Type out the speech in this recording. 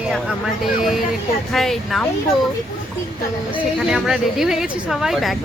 আমাদের কোথায় নামবো, তো সেখানে আমরা রেডি হয়ে গেছি সবাই, ব্যাগ।